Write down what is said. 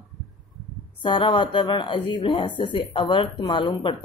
सारा वातावरण अजीब रहस्य से आवृत मालूम पड़ता।